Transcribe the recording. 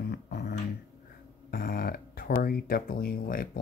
On Tori W label.